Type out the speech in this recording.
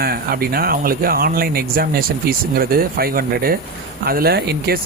அப்படின்னா அவங்களுக்கு online examination ஃபீஸுங்கிறது 500. அதில் இன்கேஸ்.